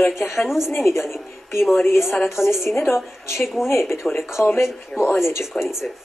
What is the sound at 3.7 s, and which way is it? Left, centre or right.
A woman's voice, left.